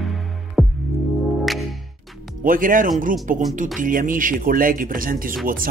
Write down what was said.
Vuoi creare un gruppo con tutti gli amici e colleghi presenti su WhatsApp?